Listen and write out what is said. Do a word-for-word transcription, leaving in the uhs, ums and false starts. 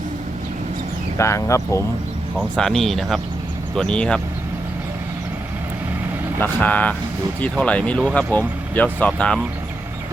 กลางครับผมของซานี่นะครับ ตัวนี้ครับ ราคาอยู่ที่เท่าไหร่ไม่รู้ครับผม เดี๋ยวสอบถาม